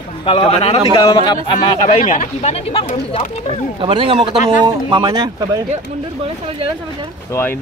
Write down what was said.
Kalau anak-anak tinggal sama Kak Baim ya? Gimana nih Bang? Belum dijawab nih Bang. Kabarnya nggak mau ketemu mamanya, Kak Baim? Yuk mundur boleh sama jalan sama jalan. Doain.